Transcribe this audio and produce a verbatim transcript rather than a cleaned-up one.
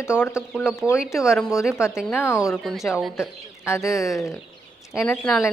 தோட்டத்துக்குள்ளே போயிட்டு வரும்போதே பார்த்திங்கன்னா ஒரு குஞ்சு அவுட்டு. அது என்னத்தினால.